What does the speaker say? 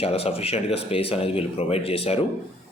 చాలా సఫిషియెంట్గా స్పేస్ అనేది వీళ్ళు ప్రొవైడ్ చేశారు.